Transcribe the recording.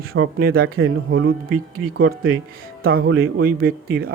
স্বপ্নে দেখেন হলুদ বিক্রি করতে, তাহলে ওই ব্যক্তির।